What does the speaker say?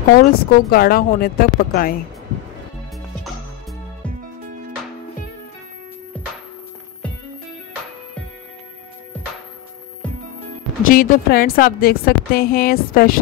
और उसको गाढ़ा होने तक पकाएं। जी तो फ्रेंड्स, आप देख सकते हैं स्पेशल।